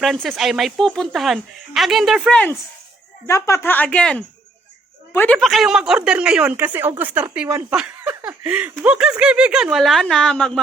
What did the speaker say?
Princess ay may pupuntahan. Again, dear friends, dapat ha, again. Pwede pa kayong mag-order ngayon kasi August 31 pa. Bukas, kaibigan, wala na.